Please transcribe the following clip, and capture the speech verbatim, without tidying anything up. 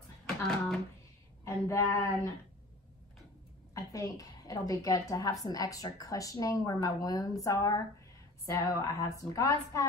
Um, and then I think it'll be good to have some extra cushioning where my wounds are. So I have some gauze pads.